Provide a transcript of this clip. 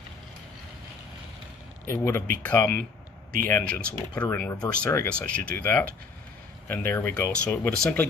It would have become the engine. So we'll put her in reverse there. I guess I should do that. And there we go. So it would have simply